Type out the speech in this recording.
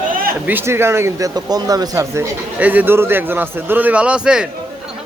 বৃষ্টির কারণে কিন্তু এত কম দামে ছাড়ছে। এই যে দরদি একজন আছে, দরদি ভালো আছেন?